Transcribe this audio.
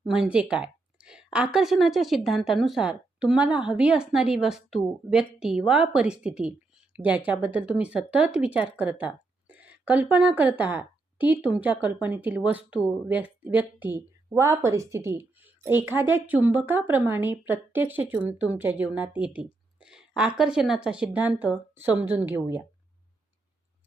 म्हणजे काय? आकर्षणाच्या सिद्धांतानुसार तुम्हाला हवी असणारी वस्तू, व्यक्ती वा परिस्थिती ज्याच्याबद्दल तुम्ही सतत विचार करता, कल्पना करत आहात, ती तुमच्या कल्पनेतील वस्तू, व्यक्ती वा परिस्थिती एखाद्या चुंबकाप्रमाणे प्रत्यक्ष तुमच्या जीवनात येते. आकर्षणाचा सिद्धांत समजून घेऊया.